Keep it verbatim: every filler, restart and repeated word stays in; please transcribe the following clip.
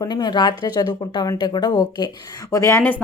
మేము రాత్రే చదువుకుంటామంటే కూడా ఓకే. ఉదయాన్నే.